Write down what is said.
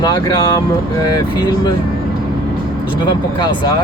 Nagram film, żeby wam pokazać.